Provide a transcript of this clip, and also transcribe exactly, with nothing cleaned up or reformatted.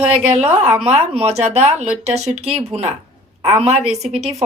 হয়ে গেল আমার মজাদার লইট্টা শুটকি ভুনা। আমার রেসিপিটি।